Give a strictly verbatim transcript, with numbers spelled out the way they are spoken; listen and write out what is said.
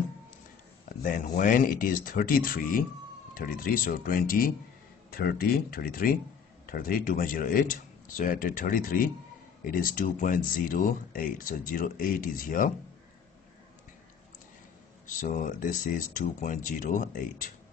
Then when it is thirty-three, thirty-three, so twenty, thirty, thirty-three, thirty-three, two point zero eight. So at thirty-three it is two point zero eight. So zero eight is here. So this is two point zero eight.